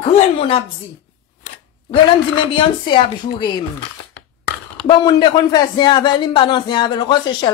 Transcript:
Grenn moun ap di. Rele m di men Beyoncé ap joure m. Bon moun te konn fè zen avè li, m pa nan zen avè l ankò, se.